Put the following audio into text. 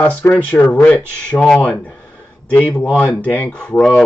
Scrimshire, Rich, Sean, Dave Lund, Dan Crow,